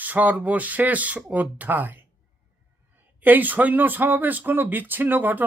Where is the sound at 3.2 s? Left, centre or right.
Right.